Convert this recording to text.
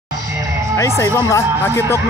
É isso aí, vamos lá. Aqui eu tô com